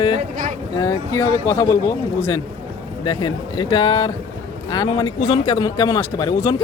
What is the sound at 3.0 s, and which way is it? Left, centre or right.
A man's voice, centre.